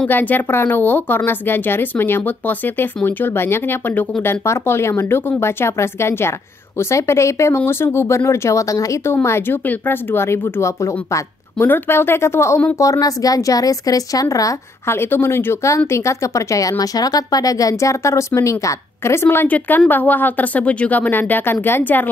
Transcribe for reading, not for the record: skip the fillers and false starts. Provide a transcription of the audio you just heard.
Ganjar Pranowo, Kornas Ganjaris menyambut positif muncul banyaknya pendukung dan parpol yang mendukung Baca Pres Ganjar. Usai PDIP mengusung Gubernur Jawa Tengah itu maju Pilpres 2024. Menurut PLT Ketua Umum Kornas Ganjaris Kris Chandra, hal itu menunjukkan tingkat kepercayaan masyarakat pada Ganjar terus meningkat. Kris melanjutkan bahwa hal tersebut juga menandakan Ganjar